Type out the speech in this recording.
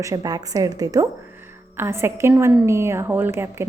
Back ಸೈಡ್ದಿದ್ದು. ಆ second one whole ಗ್ಯಾಪ್ಗೆ.